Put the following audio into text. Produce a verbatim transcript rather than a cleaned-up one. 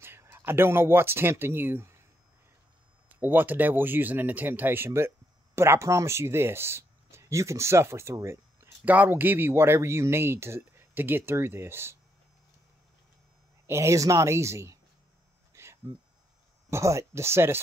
I don't know what's tempting you or what the devil's using in the temptation, but, but I promise you this. You can suffer through it. God will give you whatever you need to, to get through this. And it is not easy. But the satisfaction.